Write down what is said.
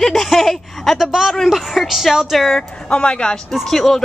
Today at the Baldwin Park shelter. Oh my gosh, this cute little